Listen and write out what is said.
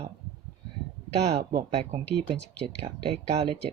9 9บวก8คงที่เป็น 17 ครับ ได้ 9 และ 7